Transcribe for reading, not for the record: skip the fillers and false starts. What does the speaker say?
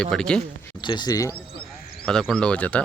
ఇప్పటికీ వచ్చేసి 11వ జత.